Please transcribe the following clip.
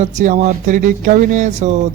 যাচ্ছি আমার 3D ক্যাবিনে। So.